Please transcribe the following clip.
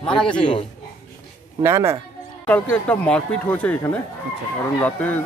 মারা গেছে? না না। কালকে একটা মারপিট হয়েছে এখানে, কারণ রাতে।